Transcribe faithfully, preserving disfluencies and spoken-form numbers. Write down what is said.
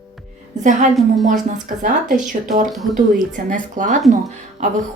В загальному можна сказати, що торт готується нескладно, а виходить